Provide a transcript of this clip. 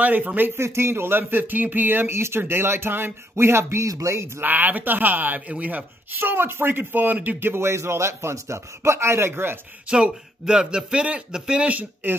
Friday from 8:15 to 11:15 p.m. Eastern Daylight Time, we have Beez Bladez live at the Hive, and we have so much freaking fun and do giveaways and all that fun stuff. But I digress. So the finish is